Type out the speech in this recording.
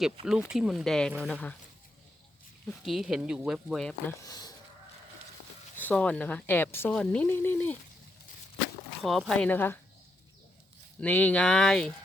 ก็บลูกที่มันแดงแล้วนะคะ เมื่อกี้เห็นอยู่แวบๆนะ ซ่อนนะคะ แอบซ่อนนี่นี่นี่นี่ ขออภัยนะคะ นี่ไง